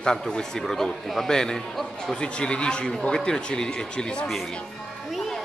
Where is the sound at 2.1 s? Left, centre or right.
Left.